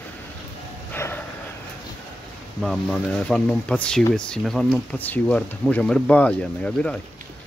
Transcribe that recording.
Mamma mia, mi fanno impazzire questi, mi fanno impazzire, guarda. Mo c'è il Bayern, capirai?